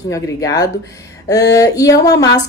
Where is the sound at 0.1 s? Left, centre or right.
Centre.